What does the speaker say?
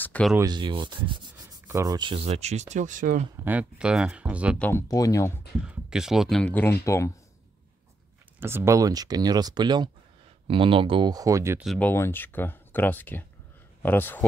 С коррозией вот, короче, зачистил все. Это затампонил кислотным грунтом. С баллончика не распылял. Много уходит с баллончика краски. Расход.